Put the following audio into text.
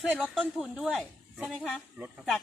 ช่วยลดต้นทุนด้วยใช่ไหมคะ ลดครับ จาก